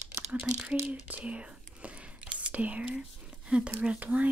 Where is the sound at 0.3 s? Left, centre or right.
Centre.